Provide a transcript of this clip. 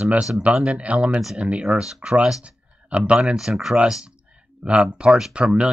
The most abundant elements in the Earth's crust. Abundance in crust, parts per million.